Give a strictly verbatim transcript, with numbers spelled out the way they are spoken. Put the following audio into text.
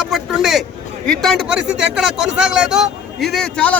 అప్పటి నుండి ఇట్లాంటి పరిస్థితి ఎక్కడా కొనసాగలేదు. ఇది చాలా.